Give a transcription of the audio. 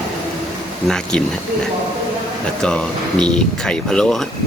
น่ากินฮะนะ แล้วก็มีไข่พะโล้ฮะ